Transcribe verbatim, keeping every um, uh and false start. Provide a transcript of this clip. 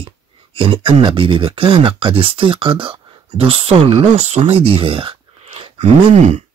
يعني أن بيبي كان قد استيقظ، de son long sommeil d'hiver، من.